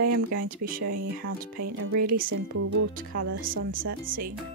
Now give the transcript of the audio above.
Today I'm going to be showing you how to paint a really simple watercolour sunset scene.